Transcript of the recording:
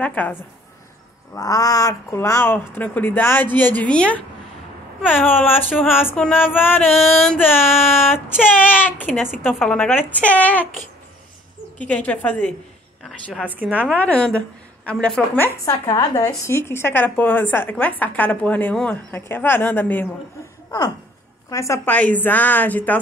Pra casa. Lá, lá, ó, tranquilidade. E adivinha? Vai rolar churrasco na varanda. Check! Né? Assim que estão falando agora, check! O que que a gente vai fazer? Ah, churrasco na varanda. A mulher falou, como é? Sacada, é chique. Sacada porra, como é? Sacada porra nenhuma. Aqui é varanda mesmo. Ó, com essa paisagem e tal.